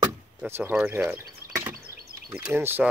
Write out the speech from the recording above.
That's a hard hat. The inside.